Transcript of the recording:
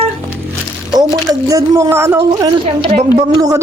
Oh, mo nagyad mo nga ano, Siyempre. Bangbanglo ka.